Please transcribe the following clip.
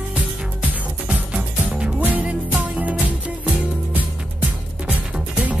Waiting for your interview. They